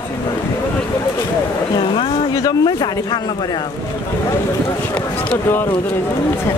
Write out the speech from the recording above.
यो जम्मै झाडी फाल्न पर्यो अब। यस्तो डर हुँदो रहेछ।